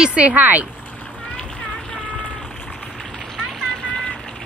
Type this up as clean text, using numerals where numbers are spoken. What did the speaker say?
Say hi.